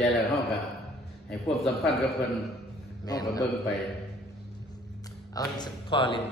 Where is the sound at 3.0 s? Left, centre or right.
Centre.